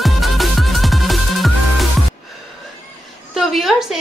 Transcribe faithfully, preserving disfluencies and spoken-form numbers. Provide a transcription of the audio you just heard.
তো ভিউয়ার্স।